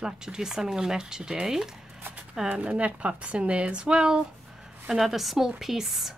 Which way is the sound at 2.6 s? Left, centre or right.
Right.